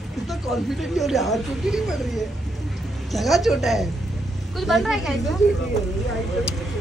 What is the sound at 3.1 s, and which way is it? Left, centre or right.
Speech, centre.